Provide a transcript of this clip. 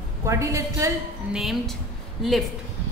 Quadrilateral named lift.